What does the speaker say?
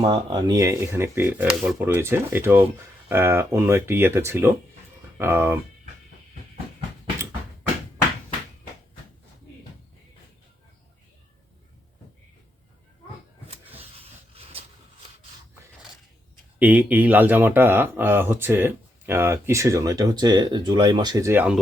নিয়ে এখানে একটি গল্প রয়েছে, এটাও অন্য একটি ইয়েতে ছিল। এই লাল জামাটা হচ্ছে কিসের জন্য? এটা হচ্ছে জুলাই মাসে যে আন্দোলন।